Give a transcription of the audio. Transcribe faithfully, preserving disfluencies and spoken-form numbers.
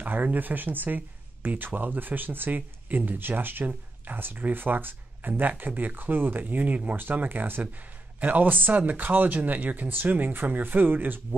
Iron deficiency, B twelve deficiency, indigestion, acid reflux, and that could be a clue that you need more stomach acid. And all of a sudden, the collagen that you're consuming from your food is